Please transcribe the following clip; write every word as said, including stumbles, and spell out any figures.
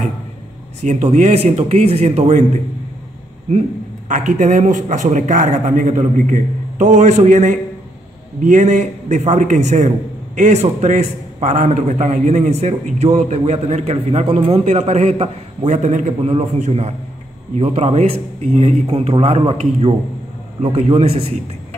ciento diez, ciento quince, ciento veinte. ¿Mm? Aquí tenemos la sobrecarga también que te lo expliqué. Todo eso viene, viene de fábrica en cero. Esos tres parámetros que están ahí vienen en cero y yo te voy a tener que al final cuando monte la tarjeta voy a tener que ponerlo a funcionar y otra vez y, y controlarlo aquí yo, lo que yo necesite.